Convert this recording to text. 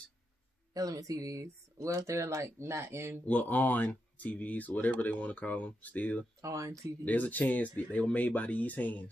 Element TVs. Well, if they're like not in. Well, on TVs, whatever they want to call them, still. On TV. There's a chance that they were made by these hands.